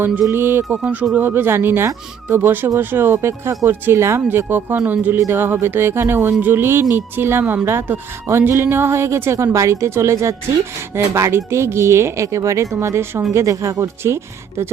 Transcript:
অঞ্জলি কখন শুরু হবে জানি না, তো বসে বসে অপেক্ষা করছিলাম যে কখন অঞ্জলি দেওয়া হবে। তো এখানে অঞ্জলি নিচ্ছিলাম আমরা, তো অঞ্জলি নেওয়া হয়ে গেছে, এখন বাড়িতে চলে যাচ্ছি। বাড়িতে গিয়ে একেবারে তোমাদের সঙ্গে দেখা করছি। তো।